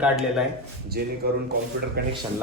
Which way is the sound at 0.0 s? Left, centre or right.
Centre.